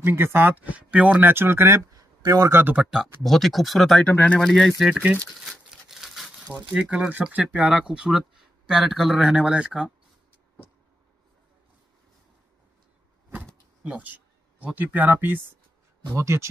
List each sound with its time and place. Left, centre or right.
0.0 s speech: right
2.5 s speech: right
2.9 s speech: centre
4.0 s speech: centre
4.4 s speech: centre
4.8 s speech: centre
5.4 s crumpling: centre
6.7 s speech: centre
13.8 s speech: centre
16.1 s speech: right